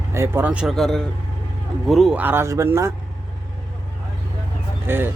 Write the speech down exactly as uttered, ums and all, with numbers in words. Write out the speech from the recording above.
এই পরাণ সরকারের গুরু আর আসবেন না। এ।